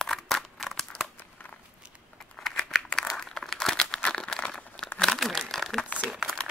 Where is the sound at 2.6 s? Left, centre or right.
Centre.